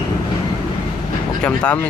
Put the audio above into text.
180.